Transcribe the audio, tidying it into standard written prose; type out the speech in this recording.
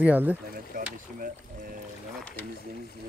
Geldi. Mehmet kardeşime, Mehmet Deniz.